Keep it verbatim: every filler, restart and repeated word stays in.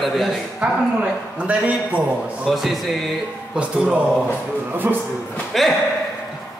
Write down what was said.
Berarti hari. Kapan mulai? Ngenteni bos. Posisi Bos Duro. Eh.